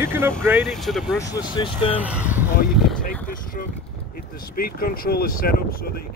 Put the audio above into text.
You can upgrade it to the brushless system, or you can take this truck. If the speed control is set up so that you